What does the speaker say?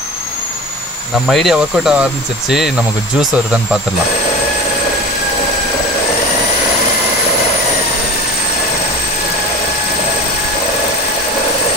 நம்ம idea work out ஆக ஆரம்பிச்சிருச்சு. நமக்கு ஜூஸ் வருதான்னு பார்த்துடலாம்.